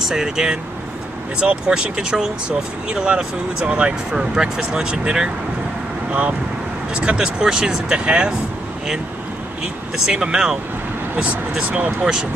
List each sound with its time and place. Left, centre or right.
0.1 s speech: centre
7.0 s speech: centre
9.9 s speech: centre
11.7 s speech: right